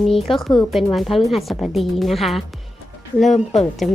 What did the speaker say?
นี้ก็คือเป็นวันพฤหัสบดีนะคะ เริ่มเปิดจำ